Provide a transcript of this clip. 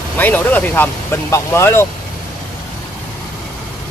Máy nổ rất là thì thầm, bình bọng mới luôn.